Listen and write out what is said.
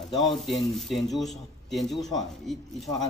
然后点珠串一串。